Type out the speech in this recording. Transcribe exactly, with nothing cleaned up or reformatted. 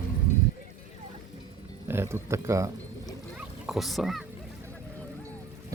Е, Тут така коса.